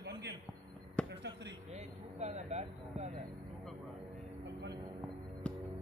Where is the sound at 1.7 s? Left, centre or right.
Right.